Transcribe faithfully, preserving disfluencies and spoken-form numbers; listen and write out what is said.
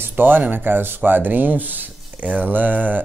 História na Casa dos Quadrinhos, ela.